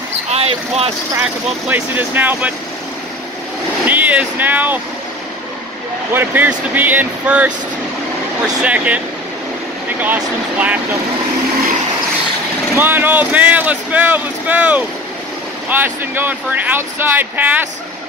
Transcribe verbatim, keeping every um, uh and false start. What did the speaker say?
I've lost track of what place it is now, but he is now what appears to be in first or second. I think Austin's lapped him. Come on, old man, let's move, let's move. Austin going for an outside pass.